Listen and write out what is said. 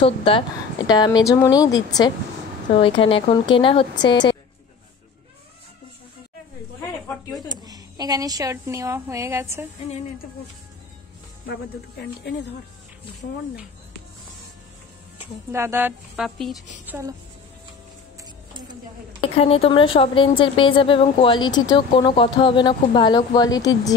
সদ্যা এটা মেজমণিই দিচ্ছে। তো এখানে এখন কেনা হচ্ছে। এখানে শার্ট নেওয়া হয়ে গেছে। বাবা দুটো প্যান্ট এনে ধর, ধর না দাদার পাপির। চলো, এখানে তোমরা সব রেঞ্জের পেয়ে যাবে এবং কোয়ালিটিতেও কোনো কথা হবে না, খুব ভালো কোয়ালিটির।